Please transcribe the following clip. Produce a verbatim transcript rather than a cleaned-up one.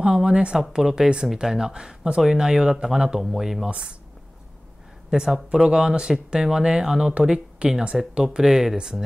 半はね、札幌ペースみたいな、まあ、そういう内容だったかなと思います。で、札幌側の失点はね、あのトリッキーなセットプレーですね。